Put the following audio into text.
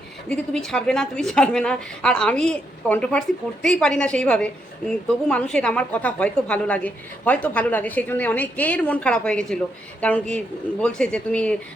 দিদি তুমি ছাড়বে না, তুমি ছাড়বে না। আর আমি কন্ট্রোভার্সি করতেই পারি না সেইভাবে, তবু মানুষের আমার কথা হয়তো ভালো লাগে, হয়তো ভালো লাগে, সেই জন্য অনেকের মন খারাপ হয়ে গেছিলো। কারণ কি বলছে যে তুমি